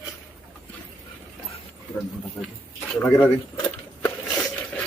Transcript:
मागीर.